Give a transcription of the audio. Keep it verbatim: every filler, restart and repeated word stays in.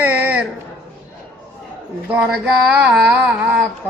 দরগা।